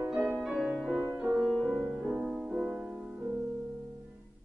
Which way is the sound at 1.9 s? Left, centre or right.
Centre.